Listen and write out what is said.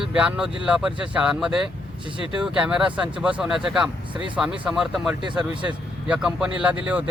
92 जिल्हा परिषद शाळांमध्ये CCTV camera संच बसवण्याचे काम श्री स्वामी समर्थ मल्टी सर्व्हिसेस या कंपनीला दिले होते.